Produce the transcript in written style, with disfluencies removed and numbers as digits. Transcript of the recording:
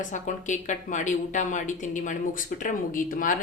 ಹಾಕೊಂಡು cake cut ಮಾಡಿ, ಊಟ ಮಾಡಿ, ತಿಂಡಿ ಮಾಡಿ ಮುಗಿಸ್ಬಿಟ್ರೆ ಮುಗೀತು. ಮಾರನೇ.